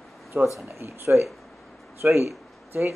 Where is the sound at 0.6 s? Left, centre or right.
Right.